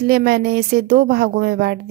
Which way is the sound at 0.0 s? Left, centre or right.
Right.